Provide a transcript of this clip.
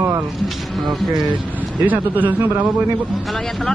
Oke. Jadi satu tusuknya berapa Bu ini, Bu? Kalau yang telur